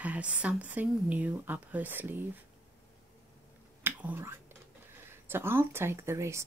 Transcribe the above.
Has something new up her sleeve. All right, so I'll take the rest.